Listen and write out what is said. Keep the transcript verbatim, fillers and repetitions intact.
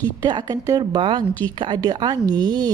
Kita akan terbang jika ada angin.